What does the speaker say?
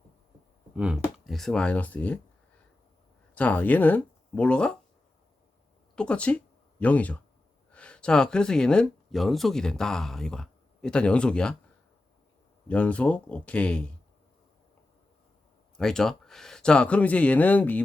X 마이너스 1. 자, 얘는 뭘로 가? 똑같이 0이죠. 자, 그래서 얘는 연속이 된다. 이거야. 일단 연속이야. 연속, 오케이. 알겠죠? 자, 그럼 이제 얘는